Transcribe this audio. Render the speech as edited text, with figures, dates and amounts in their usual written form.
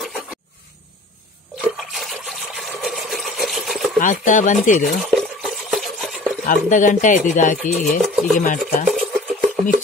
ಆಗ್ತಾ ಬಂತಿದು. ಅರ್ಧ ಗಂಟೆ ಆಯ್ತು ಇದು ಹಾಕಿ ಹೀಗೆ ಹೀಗೆ ಮಾಡ್ತಾ ಮಿಕ್ಸ್.